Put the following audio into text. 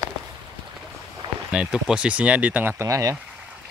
Nah, itu posisinya di tengah-tengah ya.